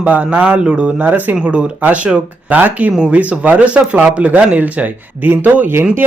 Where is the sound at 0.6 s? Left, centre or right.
Right.